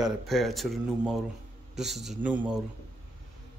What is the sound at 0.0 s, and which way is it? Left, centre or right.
Speech, centre.